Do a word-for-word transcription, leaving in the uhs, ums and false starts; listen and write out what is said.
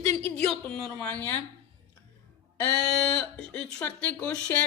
Jestem idiotą normalnie. Eee, czwartego sierpnia.